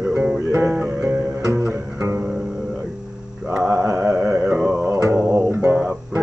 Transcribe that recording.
Oh yeah. Try all my.